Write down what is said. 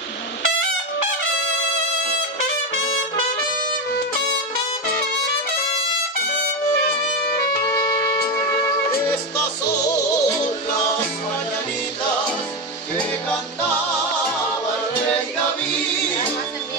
Estas son las mañanitas que cantaba el rey David.